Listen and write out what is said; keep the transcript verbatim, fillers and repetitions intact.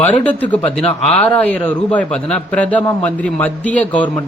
வருடத்துக்கு பார்த்தீங்கன்னா ஆறாயிரம் ரூபாய் பார்த்தீங்கன்னா பிரதம மந்திரி மத்திய கவர்மெண்ட்.